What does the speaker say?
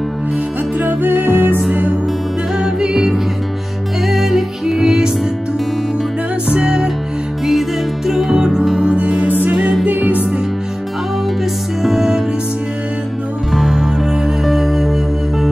A través de una virgen elegiste tu nacer y del trono descendiste a un pesebre siendo rey.